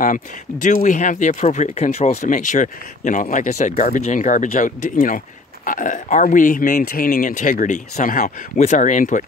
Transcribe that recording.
Do we have the appropriate controls to make sure, you know, like I said, garbage in, garbage out, you know, are we maintaining integrity somehow with our input?